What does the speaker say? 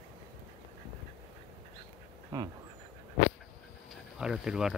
うん。笑ってる笑。